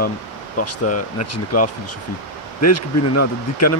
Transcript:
Past netjes in de Claas filosofie. Deze cabine, nou, die kennen